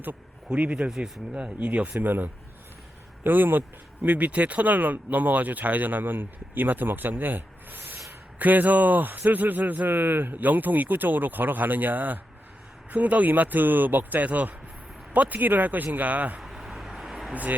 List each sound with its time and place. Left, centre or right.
0.5 s speech: right
0.9 s speech: centre
1.4 s speech: right
2.0 s speech: right
4.0 s speech: right
16.4 s vehicle: centre